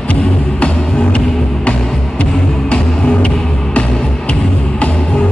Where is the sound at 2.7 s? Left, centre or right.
Left.